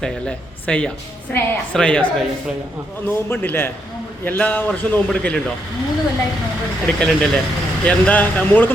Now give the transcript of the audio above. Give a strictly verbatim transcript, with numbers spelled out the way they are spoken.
അല്ലേ? ശ്രേയ. ശ്രേയ. ശ്രേയ, ശ്രേയ, ശ്രേയ. ആ, നോമ്പുണ്ടല്ലേ? എല്ലാ വർഷവും നോമ്പെടുക്കലുണ്ടോ? മൂന്ന് കൊല്ലമായിട്ട് നോമ്പ്. എടുക്കലുണ്ടല്ലേ? എന്താ മോൾക്ക്?